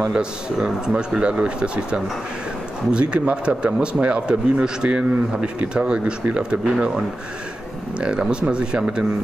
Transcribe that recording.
Man das zum Beispiel dadurch, dass ich dann Musik gemacht habe, da muss man ja auf der Bühne stehen, habe ich Gitarre gespielt auf der Bühne und da muss man sich ja mit den